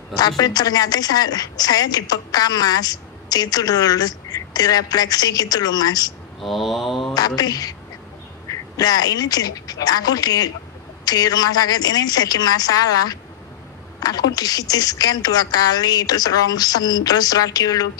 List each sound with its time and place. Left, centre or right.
0.4 s a woman's voice: left
6.4 s mantra: centre
7.2 s a woman's voice: left